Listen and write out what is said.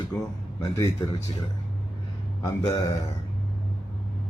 நன்றியை தெரிவிச்சுக்கிறேன். அந்த.